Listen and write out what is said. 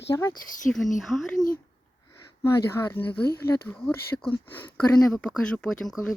5, всі вони гарні, мають гарний вигляд в горщику. Кореневу покажу потім, коли.